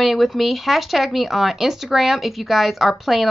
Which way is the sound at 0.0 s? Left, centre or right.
Centre.